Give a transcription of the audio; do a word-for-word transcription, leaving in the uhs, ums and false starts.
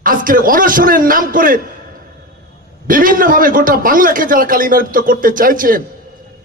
আজকের অনশনের নাম করে বিভিন্নভাবে গোটা বাংলাকে যারা কালিমালিপ্ত করতে চাইছেন।